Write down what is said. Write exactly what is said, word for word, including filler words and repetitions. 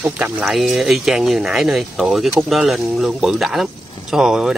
Út cầm lại y chang như nãy nơi. Trời ơi, cái khúc đó lên luôn bự đã lắm. Trời ơi.